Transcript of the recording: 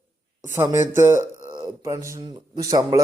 സമയത്ത് പെൻഷൻ ശമ്പള.